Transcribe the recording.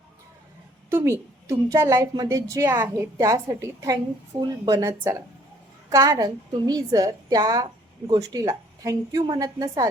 तुम्ही तुमच्या लाईफमध्ये जे आहे त्यासाठी थँकफुल बनत चला, कारण तुम्ही जर त्या गोष्टीला thank you म्हणत नसाल.